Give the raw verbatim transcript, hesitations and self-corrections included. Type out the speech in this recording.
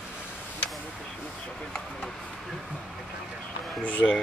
Że.